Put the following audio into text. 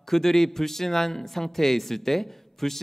그들이 불신한 상태에 있을 때